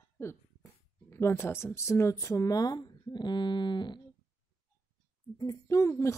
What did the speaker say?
ոնց ասեմ, սնուցում ա, նու մի։